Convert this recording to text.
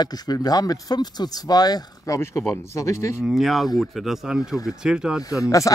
Gespielt. Wir haben mit 5:2, glaube ich, gewonnen. Ist das richtig? Ja gut, wenn das eine Tor gezählt hat, dann... Das